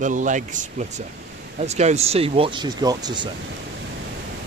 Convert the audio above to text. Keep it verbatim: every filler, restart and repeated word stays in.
The Leg Splitter. Let's go and see what she's got to say.